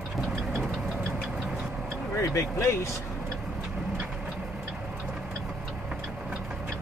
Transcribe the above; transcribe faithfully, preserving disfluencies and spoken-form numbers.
A very big place.